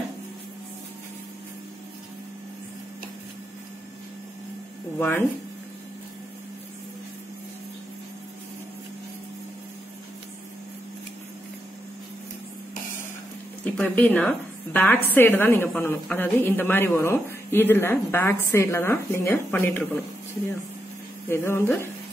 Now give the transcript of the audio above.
1 இப்போ எப்படின்னா back side தான் நீங்க பண்ணணும். அதாவது இந்த மாதிரி வரும், இதுல பேக் சைடுல தான் நீங்க பண்ணிட்டு இருக்கணும். சரியா? இதை வந்து